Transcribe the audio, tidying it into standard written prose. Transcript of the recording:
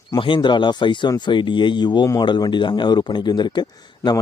மஹேந்திரால 575 DI Yuvo model வண்டி தாங்க விற்பனைக்கு வந்திருக்கு. இந்த.